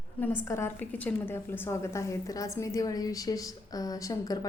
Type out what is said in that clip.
नमस्कार, RP किचनमध्ये आपलं स्वागत आहे. तर आज मी दिवाळी विशेष शंकरपाळी.